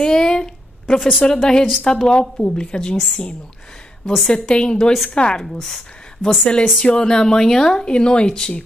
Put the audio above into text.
Professora da rede estadual pública de ensino, você tem dois cargos. Você leciona manhã e noite.